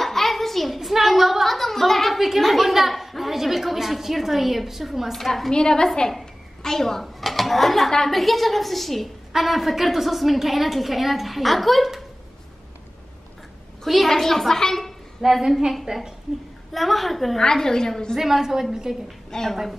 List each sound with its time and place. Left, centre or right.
0.0 s a sound: centre
0.7 s a woman's voice: centre
5.1 s a woman's voice: centre
5.5 s a woman's voice: centre
13.8 s a woman's voice: centre
15.2 s a woman's voice: centre
16.7 s a woman's voice: centre
17.4 s a woman's voice: centre
18.1 s a woman's voice: centre
19.3 s a woman's voice: centre